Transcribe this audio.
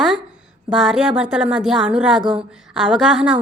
భార్యాభర్తల మధ్య అనురాగం, అవగాహన.